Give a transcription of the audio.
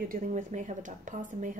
You're dealing with may have a dark past and may have